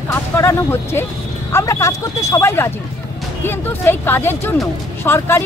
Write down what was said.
কাজ করানো হচ্ছে, আমরা কাজ করতে সবাই রাজি, কিন্তু সেই কাজের জন্য সরকারি।